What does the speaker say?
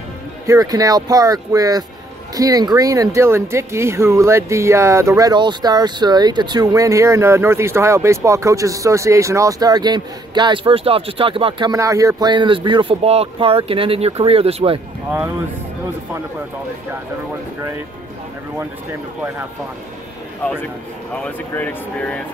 Here at Canal Park with Keenan Green and Dylan Dickey, who led the Red All-Stars 8-2 win here in the Northeast Ohio Baseball Coaches Association All-Star Game. Guys, first off, just talk about coming out here, playing in this beautiful ballpark, and ending your career this way. It was fun to play with all these guys. Everyone's great. Everyone just came to play and have fun. It was a great experience.